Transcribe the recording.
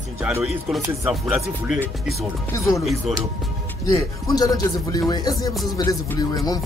Njalo izikolo sezizavula, zivulwe izolo. Izolo. Izolo. Yeah, kunjalo nje zivuliwe, ezinye sezivele zivuliwe.